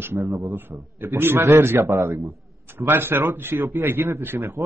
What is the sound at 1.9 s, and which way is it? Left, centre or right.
Speech, right.